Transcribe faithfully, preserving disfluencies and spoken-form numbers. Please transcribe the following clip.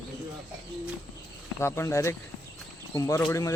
तर आपण डायरेक्ट कुंभारवाडीमध्ये.